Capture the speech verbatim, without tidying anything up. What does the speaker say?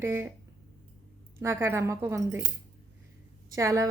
నాకు ఆ నమ్మకం ఉంది. చాలా.